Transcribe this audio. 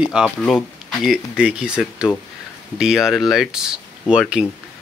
आप लोग ये देख ही सकते हो DRL lights working.